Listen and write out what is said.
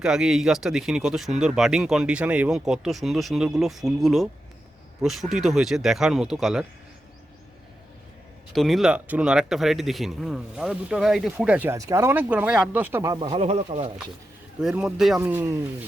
আগে এই গাছটা দেখিনি, কত সুন্দর বাডিং কন্ডিশনে এবং কত সুন্দর সুন্দরগুলো ফুলগুলো প্রস্ফুটিত হয়েছে, দেখার মতো কালার। তো নীলদা, চলুন আর একটা ভ্যারাইটি দেখিনি। আরও দুটো ভ্যারাইটি ফুট আছে আজকে, আরও অনেকগুলো, আমার কাছে 8-10টা ভালো ভালো কালার আছে। তো এর মধ্যেই আমি